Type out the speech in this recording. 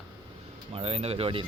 മഴ പെയ്യുന്ന പരിപാടിയുണ്ട്.